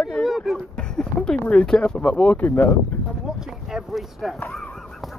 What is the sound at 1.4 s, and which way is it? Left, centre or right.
Speech, left.